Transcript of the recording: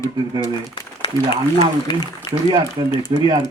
இருக்கிறது. இது அண்ணாவுக்கு, பெரியார் தந்தை பெரியார்.